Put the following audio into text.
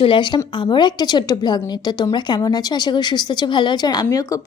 চলে আসলাম আবারও একটা ছোট্ট ব্লগ নিয়ে। তো তোমরা কেমন আছো? আশা করি সুস্থ আছো, ভালো আছো, আর আমিও খুব।